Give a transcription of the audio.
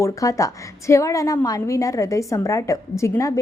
ઓળખાતા છેવાડાના માનવીના હૃદય સમ્રાટ જિજ્ઞાબેન.